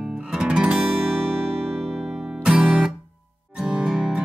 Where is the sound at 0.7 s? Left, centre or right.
Right.